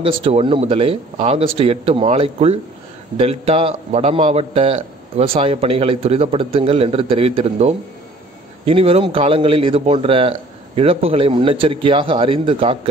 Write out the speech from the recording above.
August 1 முதலே August 8 மாலைக்குள் delta வடமாவட்ட விவசாய பணிகளை துரிதப்படுத்துங்கள் என்று தெரிவித்திருந்தோம். இனிவரும் காலங்களில் இதுபோன்ற இழப்புகளை முன்னெச்சரிக்கையாக அறிந்து காக்க.